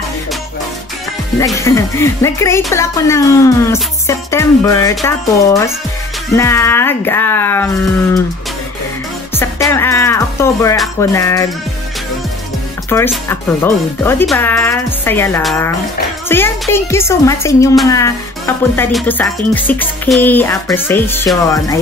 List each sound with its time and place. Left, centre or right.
1.4 s speech: centre
9.3 s speech: centre
12.9 s speech: centre